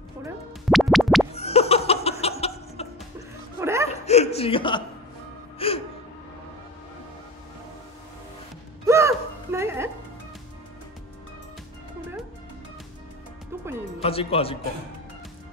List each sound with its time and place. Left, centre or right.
0.7 s music: centre
1.3 s a sound: centre
3.5 s whimper: centre
3.9 s chuckle: centre
5.6 s music: centre
8.8 s music: centre
13.7 s music: centre
14.0 s speech: centre